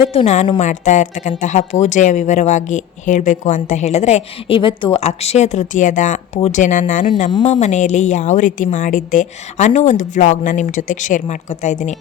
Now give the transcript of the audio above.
ಇವತ್ತು ನಾನು ಮಾಡ್ತಾ ಇರ್ತಕ್ಕಂತಹ ಪೂಜೆಯ ವಿವರವಾಗಿ ಹೇಳಬೇಕು ಅಂತ ಹೇಳಿದ್ರೆ, ಇವತ್ತು ಅಕ್ಷಯ ತೃತೀಯದ ಪೂಜೆನ ನಾನು ನಮ್ಮ ಮನೆಯಲ್ಲಿ ಯಾವ ರೀತಿ ಮಾಡಿದ್ದೆ ಅನ್ನೋ ಒಂದು ವ್ಲಾಗ್ನ ನಿಮ್ಮ ಜೊತೆಗೆ ಶೇರ್ ಮಾಡ್ಕೋತಾ ಇದ್ದೀನಿ.